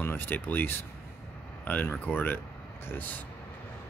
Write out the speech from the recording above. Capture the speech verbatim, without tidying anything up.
Illinois State Police. I didn't record it because